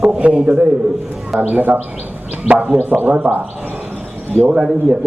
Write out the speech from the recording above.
ก็คงจะได้กันนะครับ บัตรเนี่ย200 บาท เดี๋ยวรายละเอียด